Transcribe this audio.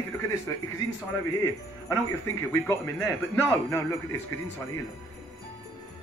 Look at this, look, because inside over here, I know what you're thinking, we've got them in there, but no, look at this, because inside here, look.